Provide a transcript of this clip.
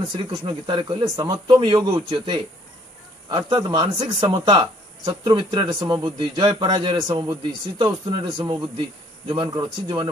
ଶ୍ରୀକୃଷ୍ଣ ଗୀତାରେ କହିଲେ ସମତ୍ୱମ ଯୋଗ ଉଚ୍ୟତେ, ଅର୍ଥାତ୍ ମାନସିକ ସମତା, ଶତ୍ରୁ ମିତ୍ରରେ ସମବୁଦ୍ଧି, ଜୟ ପରାଜୟରେ ସମବୁଦ୍ଧି, ଶୀତ ଉଷ୍ଣରେ ସମବୁଦ୍ଧି ଯେଉଁମାନଙ୍କର ଅଛି, ଯେଉଁମାନେ।